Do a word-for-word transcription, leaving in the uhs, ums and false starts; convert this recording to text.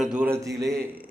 தூரத்திலே.